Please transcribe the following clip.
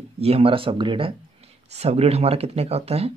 ये हमारा सबग्रेड है। सबग्रेड हमारा कितने का होता है?